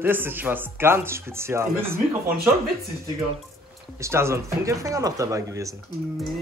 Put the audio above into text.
Das ist was ganz Spezielles. Ich finde das Mikrofon schon witzig, Digga. Ist da so ein Funkempfänger noch dabei gewesen? Nee.